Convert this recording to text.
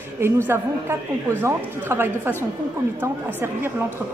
Et nous avons quatre composantes qui travaillent de façon concomitante à servir l'entreprise.